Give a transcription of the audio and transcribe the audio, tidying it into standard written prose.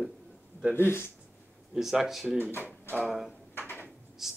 The list is actually